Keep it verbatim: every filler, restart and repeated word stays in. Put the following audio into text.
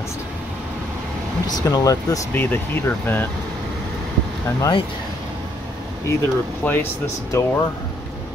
I'm just gonna let this be the heater vent. I might either replace this door.